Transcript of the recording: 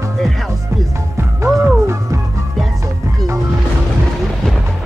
And house music. Woo! That's a good.